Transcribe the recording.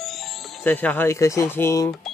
再消耗一颗星星。